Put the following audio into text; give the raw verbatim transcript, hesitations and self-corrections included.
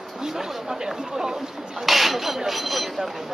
カメラすごいよ。あのカメラすごいよ、多分。